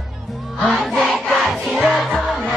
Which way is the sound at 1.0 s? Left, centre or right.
Centre.